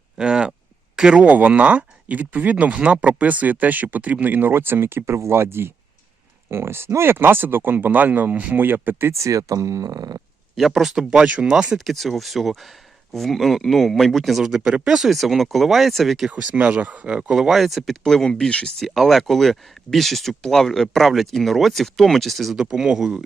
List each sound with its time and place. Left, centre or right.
0.2 s a sound: centre
0.9 s speech: centre
1.2 s speech: right
9.1 s speech: right
10.5 s speech: centre
11.2 s speech: right
11.5 s speech: centre
11.9 s speech: centre
16.3 s speech: right; by 17.6 s centre
17.6 s speech: centre
18.0 s speech: centre
18.8 s speech: centre
22.5 s speech: centre